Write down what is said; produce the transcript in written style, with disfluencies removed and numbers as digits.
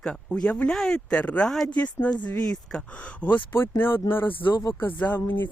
Уявляєте, радісна звістка. Господь неодноразово казав мені.